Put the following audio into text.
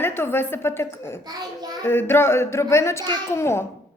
То висипати дробиночки кому?